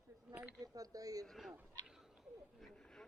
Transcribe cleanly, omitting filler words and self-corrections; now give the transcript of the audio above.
Się znajdzie, to daje znać.